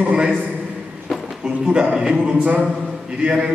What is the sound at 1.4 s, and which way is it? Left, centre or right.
A man's voice, centre.